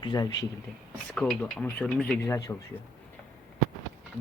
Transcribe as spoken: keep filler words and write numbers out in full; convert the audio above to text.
Güzel bir şekilde sıkı oldu. Amortisörümüz de güzel çalışıyor.